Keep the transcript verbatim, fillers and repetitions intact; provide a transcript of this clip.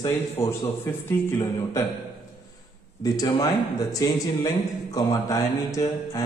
Force of fifty kilonewton. Determine the change in length, comma diameter.